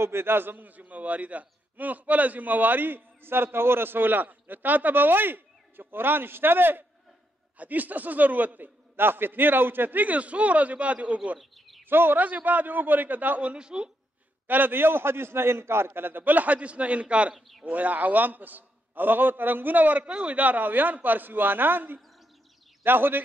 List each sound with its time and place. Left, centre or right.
0.0 s a man's voice: right
7.5 s a man's voice: right
11.3 s bird: centre
11.8 s a man's voice: right
13.5 s speech: centre
14.5 s a man's voice: right